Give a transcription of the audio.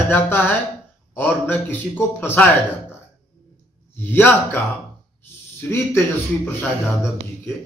जाता है और न किसी को फंसाया जाता है। यह काम श्री तेजस्वी प्रसाद यादव जी के।